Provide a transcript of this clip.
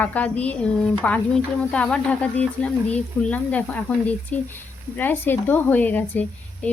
ঢাকা দিয়ে 5 মিনিটের মতো আবার ঢাকা দিয়েছিলাম, দিয়ে খুললাম। দেখো এখন দেখছি প্রায় সেদ্ধ হয়ে গেছে।